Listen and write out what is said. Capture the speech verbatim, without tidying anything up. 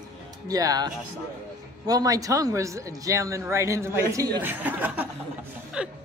Yeah. That's not good. Well, my tongue was jamming right into my teeth.